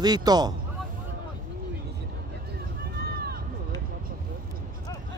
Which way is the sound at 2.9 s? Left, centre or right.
Right.